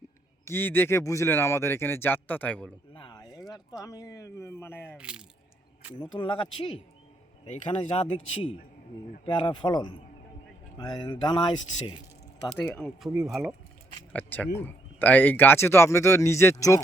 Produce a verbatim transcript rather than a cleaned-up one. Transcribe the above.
কি দেখে বুঝলেন আমাদের এখানে যাত্রা, তাই বলুন। না, এবার তো আমি উম, মানে নতুন লাগাচ্ছি, এইখানে যা দেখছি উম, পেয়ারার ফলন, মানে দানা এসছে, তাতে খুবই ভালো। আচ্ছা, হুম। তাই এই গাছে তো আপনি তো নিজের চোখ।